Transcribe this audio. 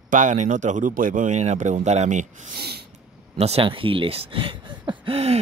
Pagan en otros grupos y después me vienen a preguntar a mí. No sean giles.